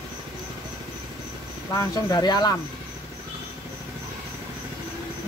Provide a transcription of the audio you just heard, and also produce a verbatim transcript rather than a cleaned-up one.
Langsung dari alam.